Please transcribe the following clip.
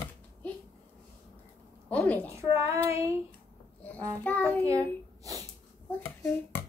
Only that. Try. Put here.